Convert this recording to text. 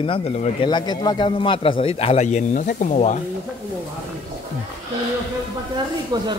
Porque es la que va quedando más atrasadita. A la Jenny, no sé cómo va. No sé cómo va. Va a quedar rico ese.